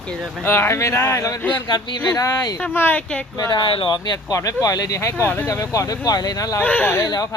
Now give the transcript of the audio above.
เออไม่ได้เราเป็นเพื่อนกันพี่ไม่ได้ ทำไมแกกลัว ไม่ได้หรอกเนี่ยกอดไม่ปล่อยเลยนี่ให้กอดแล้วจะไปกอดไม่ปล่อยเลยนะเรากอดได้แล้วค่ะ